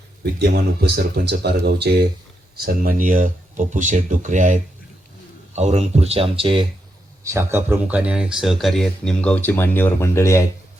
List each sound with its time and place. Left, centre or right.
0.2 s speech: right
7.3 s speech: centre